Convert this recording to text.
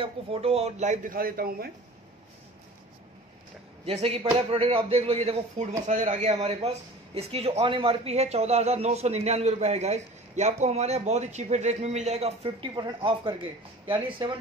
आपको फोटो और लाइव दिखा देता हूँ मैं। जैसे कि पहला प्रोडक्ट आप देख लो, ये देखो फूड मसाजर आ गया हमारे पास। इसकी जो ऑन MRP है 14,999 रुपये है गाइस। ये आपको हमारे यहाँ बहुत ही चीपेस्ट रेट में मिल जाएगा 50% ऑफ करके, यानी 7।